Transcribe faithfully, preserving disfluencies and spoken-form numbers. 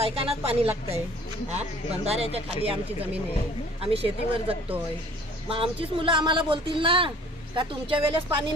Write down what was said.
बायकांनाच पाणी लागतंय. हा, बंधाऱ्याच्या खाली आमची जमीन आहे, आम्ही शेतीवर जगतोय. मग आमचीच मुलं आम्हाला बोलतील ना का तुमच्या वेळेस पाणी.